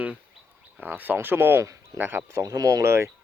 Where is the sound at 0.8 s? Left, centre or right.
Right.